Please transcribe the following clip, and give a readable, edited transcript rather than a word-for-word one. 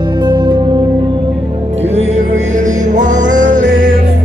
Do you really wanna live?